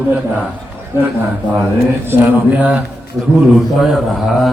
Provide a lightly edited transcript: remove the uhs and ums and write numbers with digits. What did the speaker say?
မေတ္တာလက်ခံပါတယ်။ ဆရာတော်ဘုရား အခုလိုကြွရောက်တာဟာ။